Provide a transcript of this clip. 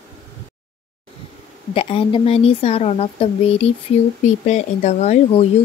The Andamanese are one of the very few people in the world who